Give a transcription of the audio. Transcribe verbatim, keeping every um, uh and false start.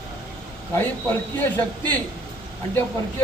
काही परकीय शक्ती आणि त्या परकीय.